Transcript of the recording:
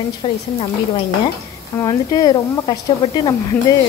French ஃப்ரைஸ்ன்னு நம்பிடுவாங்க. நம்ம வந்துட்டு ரொம்ப கஷ்டப்பட்டு நம்ம வந்து.